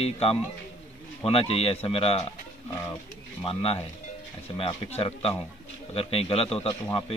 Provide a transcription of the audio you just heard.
काम होना चाहिए, ऐसा मेरा मानना है, ऐसे मैं अपेक्षा रखता हूँ। अगर कहीं गलत होता तो वहाँ पे।